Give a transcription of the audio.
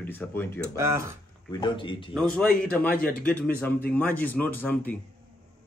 Disappoint your band. Ah. We don't eat here. Na usiwahi ita maji ati get me something. Maji is not something.